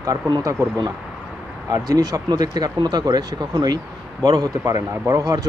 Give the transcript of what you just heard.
কার্পণ্যতা করব না। আর যিনি স্বপ্ন দেখতে কার্পণ্যতা করে সে কখনোই বড় হতে পারে না। আর বড় হওয়ার জন্য।